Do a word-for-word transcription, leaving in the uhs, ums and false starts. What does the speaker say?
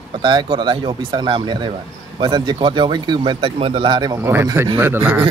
ប៉ុន្តែគាត់អត់ដែលយកពីសិស្សណាម្នាក់ទេបាទបើសិនជាគាត់យកវិញគឺមិនមែនតិចម៉ឺនដុល្លារទេបងប្អូន តិចម៉ឺនដុល្លារ។